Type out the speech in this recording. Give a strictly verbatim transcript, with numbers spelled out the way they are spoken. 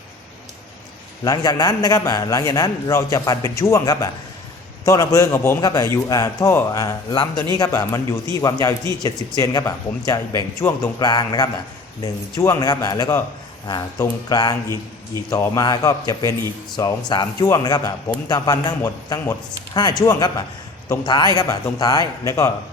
หลังจากนั้นนะครับหลังจากนั้นเราจะพันเป็นช่วงครับ ท่อลำเพลิงของผมครับอยู่ท่อลำตัวนี้ครับมันอยู่ที่ความยาวอยู่ที่ เจ็ดสิบ เซนครับผมจะแบ่งช่วงตรงกลางนะครับหนึ่งช่วงนะครับแล้วก็ ตรงกลางอีกอีกต่อมาก็จะเป็นอีก สอง สาม ช่วงนะครับผมทำพันทั้งหมดทั้งหมด ห้า ช่วงครับตรงท้ายครับตรงท้ายแล้วก็